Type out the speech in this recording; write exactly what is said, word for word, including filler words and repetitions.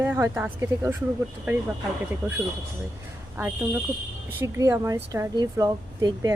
হয়তো আজকে থেকেও শুরু করতে পারি বা কালকে থেকেও শুরু করতে পারি। আর তোমরা খুব শীঘ্রই আমার স্টাডি ভ্লগ দেখবে।